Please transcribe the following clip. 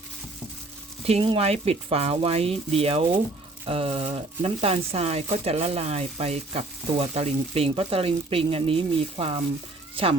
ทิ้งไว้ปิดฝาไว้เดี๋ยว น้ำตาลทรายก็จะละลายไปกับตัวตะลิงปลิงเพราะตะลิงปลิงอันนี้มีความฉ่ำ